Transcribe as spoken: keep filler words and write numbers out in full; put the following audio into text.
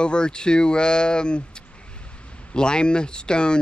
Over to um, Limestone.